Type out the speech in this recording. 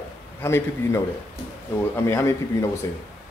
How many people you know that? I mean, how many people you know would say that?